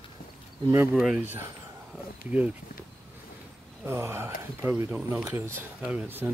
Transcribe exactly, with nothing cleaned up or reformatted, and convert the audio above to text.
Remember, I, you guys, uh, you probably don't know because I haven't sent.